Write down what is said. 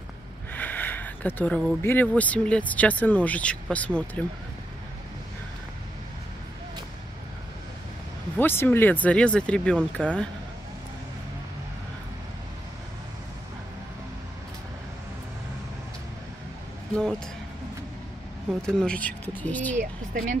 Которого убили 8 лет. Сейчас и ножичек посмотрим. 8 лет зарезать ребенка, а? Ну вот. Вот и ножичек тут есть. И постамент.